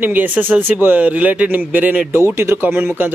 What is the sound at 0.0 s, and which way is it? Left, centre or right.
Speech, right.